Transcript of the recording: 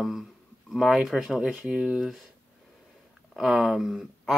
My personal issues.